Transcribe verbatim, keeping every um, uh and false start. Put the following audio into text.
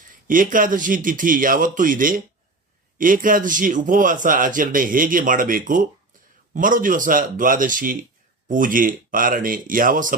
ಏಕಾದಶಿ ತಿಥಿ ಯಾವತ್ತೂ ಇದೆ? ಏಕಾದಶಿ ಉಪವಾಸ ಆಚರಣೆ ಹೇಗೆ ಮಾಡಬೇಕು? ಮರುದಿವಸ ದ್ವಾದಶಿ ಪೂಜೆ ಪಾರಣೆ ಯಾವ ಸಮಯ?